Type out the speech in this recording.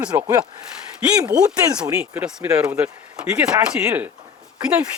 스럽고요. 이 못된 손이 그렇습니다, 여러분들. 이게 사실 그냥.